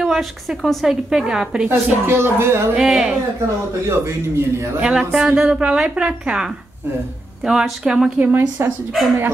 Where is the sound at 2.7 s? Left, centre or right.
Centre.